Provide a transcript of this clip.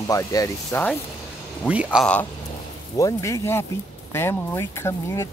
By Daddy's side, we are one big happy family community.